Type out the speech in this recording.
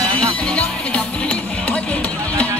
ขยับขยับขยี้